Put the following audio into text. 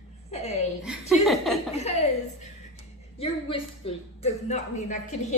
Hey, just because you're whispering does not mean I can hear.